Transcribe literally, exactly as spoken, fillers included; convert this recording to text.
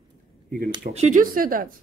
You gonna stop? Should you say that?